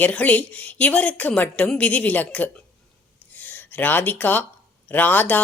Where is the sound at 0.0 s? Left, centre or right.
Centre.